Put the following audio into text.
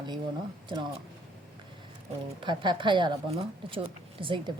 လေးပေါ့နော်ကျွန်တော်ဟိုဖတ်ဖတ်ဖတ်ရတာပေါ့နော်တချို့တစိမ့်တစ်